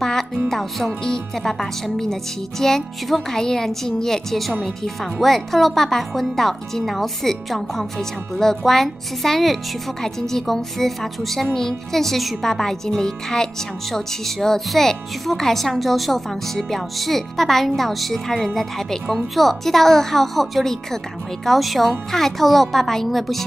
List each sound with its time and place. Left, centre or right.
0.0 s music: centre
0.5 s speech: centre